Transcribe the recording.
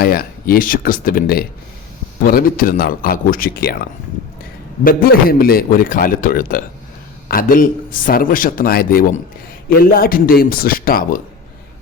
യേശുക്രിസ്തുവിന്റെ പിറവിത്തിരുനാൾ ആഘോഷിക്കുകയാണ്. ബത്ലഹേമിലെ ഒരു കാലിത്തൊഴുത്ത്, അതിൽ സർവശക്തനായ ദൈവം, എല്ലാറ്റിന്റെയും സൃഷ്ടാവ്.